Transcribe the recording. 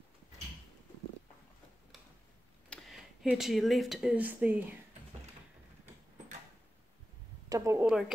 Here to your left is the double auto